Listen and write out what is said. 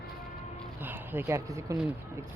দেখি আর কিছুক্ষণ।